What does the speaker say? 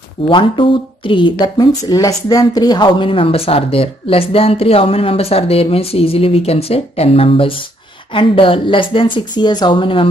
1 to 3, that means less than 3, how many members are there? Less than 3, how many members are there means easily we can say 10 members. And less than 6 years, how many members?